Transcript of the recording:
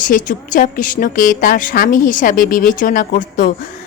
সে চুপচাপ কৃষ্ণকে তার স্বামী হিসাবে বিবেচনা করত।